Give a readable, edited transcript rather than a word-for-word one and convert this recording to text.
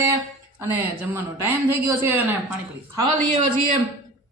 અને જમવાનો ટાઈમ થઈ ગયો છે અને પાણીપુરી ખાવા લઈ આવ્યા છીએ.